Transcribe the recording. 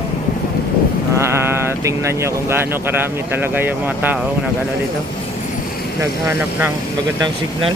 Tingnan nyo kung gaano karami talaga yung mga taong nag-ano dito. Naghanap ng magandang signal.